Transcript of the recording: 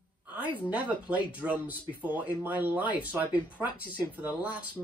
I've never played drums before in my life, so I've been practicing for the last